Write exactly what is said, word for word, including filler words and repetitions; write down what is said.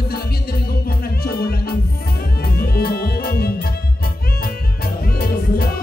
El ambiente, mi compa Nacho Bolaños.